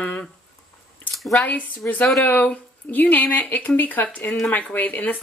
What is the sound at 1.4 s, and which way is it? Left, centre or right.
Speech, left.